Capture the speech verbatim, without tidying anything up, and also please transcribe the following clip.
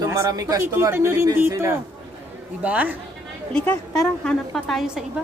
Marami customer Makikita nyo rin dito. Philippines sila. Diba? Halika, tara, hanap pa tayo sa iba.